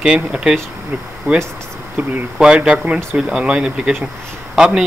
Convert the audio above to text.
Can attach request required documents with online application. आपने।